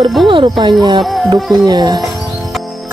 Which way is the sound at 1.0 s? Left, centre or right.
Centre.